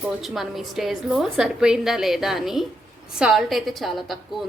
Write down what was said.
మనం ఈ స్టేజ్లో సరిపోయిందా లేదా అని. సాల్ట్ అయితే చాలా తక్కువ.